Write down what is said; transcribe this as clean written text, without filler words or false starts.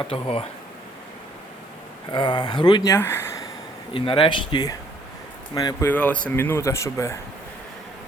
Грудня. І нарешті в мене з'явилася минута, щоб.